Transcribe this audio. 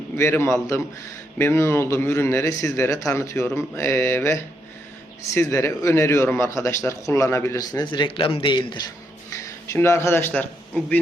Verim aldığım, memnun olduğum ürünleri sizlere tanıtıyorum ve sizlere öneriyorum arkadaşlar. Kullanabilirsiniz. Reklam değildir. Şimdi arkadaşlar,